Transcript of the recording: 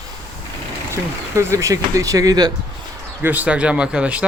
Şimdi hızlı bir şekilde içeriği de göstereceğim arkadaşlar.